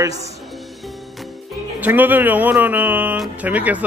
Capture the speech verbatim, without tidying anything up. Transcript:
친구들 영어로는 재밌게.